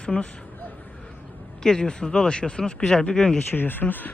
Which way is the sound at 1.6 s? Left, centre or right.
Centre.